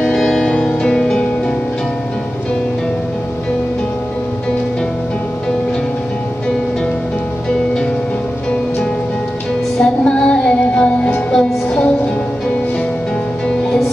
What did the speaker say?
Said my heart was cold. His